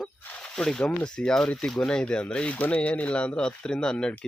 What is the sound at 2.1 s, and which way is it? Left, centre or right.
Speech, left.